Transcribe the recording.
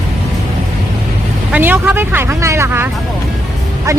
อันนี้เอาเข้าไปขายข้างในเหรอคะ ครับผม อัน